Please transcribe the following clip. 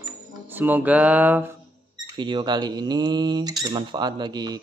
Semoga video kali ini bermanfaat bagi.